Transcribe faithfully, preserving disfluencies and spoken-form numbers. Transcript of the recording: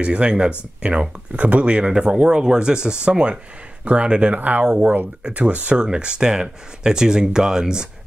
thing that's, you know, completely in a different world, whereas this is somewhat grounded in our world to a certain extent. It's using guns.